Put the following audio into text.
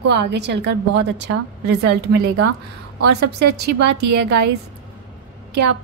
आगे चलकर बहुत अच्छा रिजल्ट मिलेगा। और सबसे अच्छी बात यह है गाइस कि आप।